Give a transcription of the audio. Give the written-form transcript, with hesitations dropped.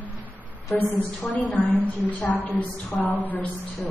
verses 29 through chapters 12, verse 2.